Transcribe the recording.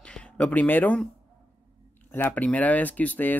Lo primero, la primera vez que ustedes